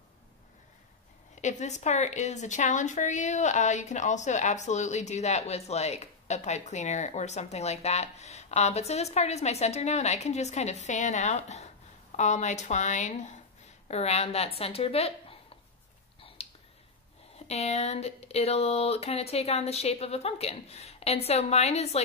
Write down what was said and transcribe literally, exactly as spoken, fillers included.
If this part is a challenge for you, uh, you can also absolutely do that with like a pipe cleaner or something like that. Uh, but so this part is my center now, and I can just kind of fan out all my twine around that center bit, and it'll kind of take on the shape of a pumpkin. And so mine is like